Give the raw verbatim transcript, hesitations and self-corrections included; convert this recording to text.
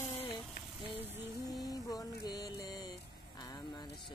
এই জীবন গেলে আমার।